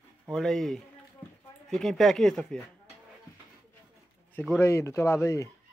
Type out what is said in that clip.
Olha aí. Fica em pé aqui, Sofia. Segura aí, do teu lado aí.